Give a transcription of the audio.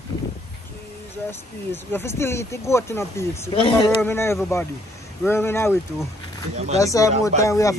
Jesus, peace. You have to still eat the goat in a peeps. Remember, worm in everybody. Worm in we too. Yeah, man, that's why more time we have.